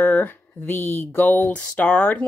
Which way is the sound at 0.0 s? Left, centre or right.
Left.